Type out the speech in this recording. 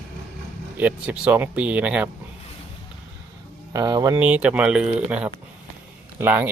11 12 ปีนะครับ วันนี้จะมารื้อนะครับ ล้าง